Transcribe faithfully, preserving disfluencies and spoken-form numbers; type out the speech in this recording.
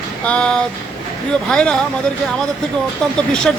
আহ, প্রিয় ভাইরা আমাদেরকে আমাদের থেকে অত্যন্ত বিশ্বাস।